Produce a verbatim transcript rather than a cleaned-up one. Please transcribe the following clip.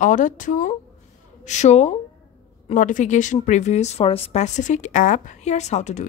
Order to show notification previews for a specific app, here's how to do it.